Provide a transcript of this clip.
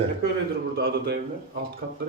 Hep öyledir burada adada evler. Alt katları.